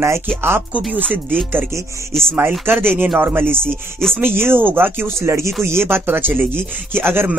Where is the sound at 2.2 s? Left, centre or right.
Right.